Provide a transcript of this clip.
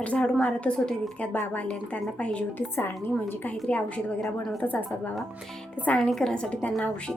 तर झाडू मारतच होते, तितक्यात बाबा आले आणि त्यांना पाहिजे होती चाळणी, म्हणजे काहीतरी औषध वगैरे बनवतच असतात बाबा. ते चाळणी करण्यासाठी त्यांना औषध.